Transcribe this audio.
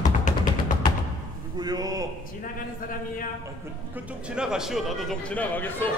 누구요? 지나가는 사람이야. 아, 좀 지나가시오. 나도 좀 지나가겠소.